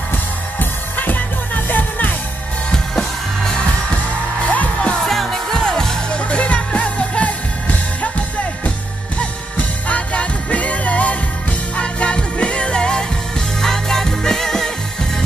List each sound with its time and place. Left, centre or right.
0.1 s music: left
2.7 s music: centre
4.5 s music: left
5.0 s music: centre